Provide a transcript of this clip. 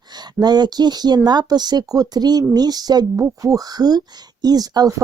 на яких є написи, котрі містять букву «Х» із.